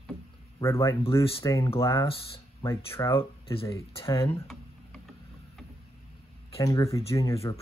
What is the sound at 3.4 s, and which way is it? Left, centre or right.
Speech, left.